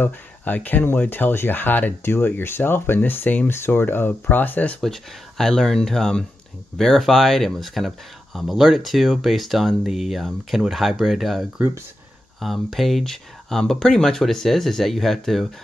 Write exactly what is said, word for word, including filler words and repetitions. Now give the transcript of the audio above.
Uh, Kenwood tells you how to do it yourself, and this same sort of process, which I learned, um, verified and was kind of um, alerted to based on the um, Kenwood Hybrid uh, Groups um, page. Um, but pretty much what it says is that you have to